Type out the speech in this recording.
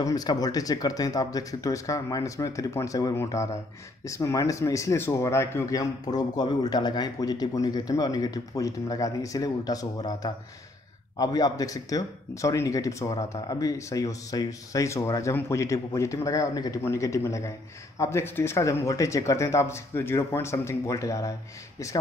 जब हम इसका वोल्टेज चेक करते हैं तो आप देख सकते हो इसका माइनस में 3.7 वोल्ट आ रहा है। इसमें माइनस में इसलिए शो हो रहा है क्योंकि हम प्रोब को अभी उल्टा लगाएं, पॉजिटिव को निगेटिव में और निगेटिव को पॉजिटिव में लगा देंगे, इसलिए उल्टा शो हो रहा था। अभी आप देख सकते हो, sorry negative show हो रहा था, अभी सही शो हो रहा है। जब हम पॉजिटिव को पॉजिटिव में लगाएं और निगेटिव को निगेटिव में लगाएं, आप देख सकते हो इसका जब हम वोल्टेज चेक करते हैं तो आप देख सकते हो 0 point something voltage आ रहा है। इसका।